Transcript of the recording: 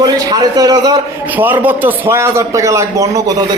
বলি 4500, সর্বোচ্চ 6000 টাকা লাগবে অন্য কোথাও।